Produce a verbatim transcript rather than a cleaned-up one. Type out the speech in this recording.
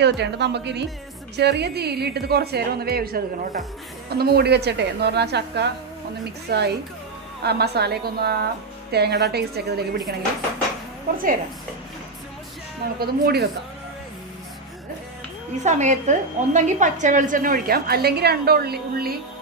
ചെയ്തിട്ടുണ്ട്. നമുക്കിനി ചെറിയ തീയിലിട്ടത് കുറച്ച് നേരം ഒന്ന് വേവിച്ചെടുക്കണം കേട്ടോ. ഒന്ന് മൂടി വെച്ചിട്ടെ എന്ന് പറഞ്ഞാൽ ചക്ക ഒന്ന് മിക്സായി ആ മസാലയൊക്കെ ഒന്ന് ആ തേങ്ങയുടെ ടേസ്റ്റൊക്കെ ഇതിലേക്ക് പിടിക്കണമെങ്കിൽ കുറച്ച് നേരം നമുക്കത് മൂടി വെക്കാം. ഈ സമയത്ത് ഒന്നെങ്കിൽ പച്ച വെളിച്ചെണ്ണ ഒഴിക്കാം, അല്ലെങ്കിൽ രണ്ട് ഉള്ളി ഉള്ളി.